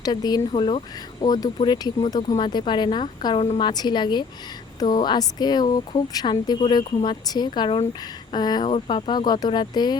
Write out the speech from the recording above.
দিন হলো ও দুপুরে ঠিকমতো ঘুমাতে পারে না, কারণ মাছি লাগে। তো আজকে ও খুব শান্তি করে ঘুমাচ্ছে, কারণ ওর পাপা গত রাতে।